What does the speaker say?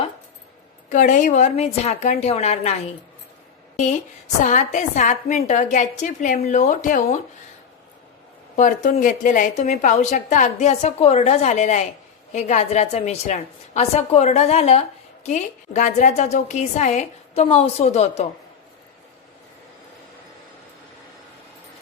कढईवर मी झाकण ठेवणार नाही. मी 6 ते 7 मिनटं गॅसची फ्लेम लो ठेवून परतून घेतलेलं आहे. तुम्ही पाहू शकता, अगदी असं कोरडं झालेलं आहे हे गाजराचं मिश्रण. असं कोरडं झालं की गाजराचा जो किस आहे तो मऊसूद होतो.